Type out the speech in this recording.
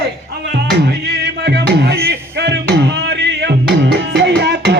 அவ ஆயி மகமாயி கருமாரி அம்மா.